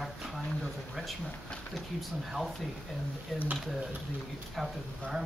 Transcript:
Kind of enrichment that keeps them healthy in the captive environment.